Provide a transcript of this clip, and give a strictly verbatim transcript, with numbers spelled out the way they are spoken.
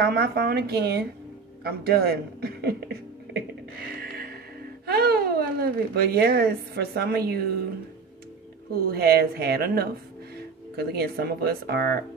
On my phone again. I'm done. Oh, I love it. But yes, for some of you who has had enough, because again, some of us are